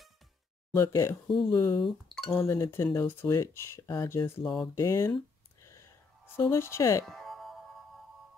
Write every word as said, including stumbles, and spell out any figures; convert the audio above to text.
Look at Hulu on the Nintendo Switch. I just logged in. So let's check.